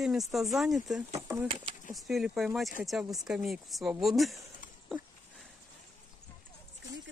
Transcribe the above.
Все места заняты. Мы успели поймать хотя бы скамейку свободную.